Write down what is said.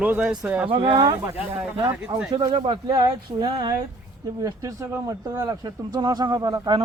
Close आहे. हा बघा, ह्या औषधाच्या बाटल्या आहेत, सुया आहेत, ते वेस्टेज सगळं मटेरियल आहे. लक्षात, तुमचं नाव सांगा मला, काय नाव?